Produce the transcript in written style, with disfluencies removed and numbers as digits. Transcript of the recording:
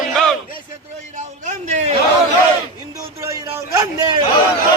దేశద్రోహి రాహుల్ గాంధీ, హిందూ ద్రోహి రాహుల్ గాంధీ.